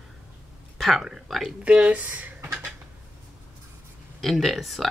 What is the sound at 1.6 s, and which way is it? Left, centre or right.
Speech, right.